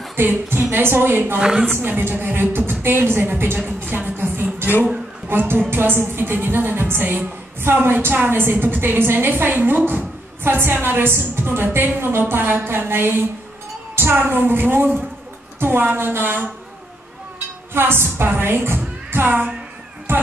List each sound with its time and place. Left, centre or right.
0.1 s a woman's voice: right
1.4 s a woman's voice: centre
1.7 s a woman's voice: right
17.7 s a woman's voice: right